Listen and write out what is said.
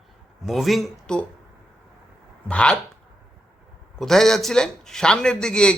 Moving তো verb, কোথায় যাচ্ছিলেন? সামনের দিকে।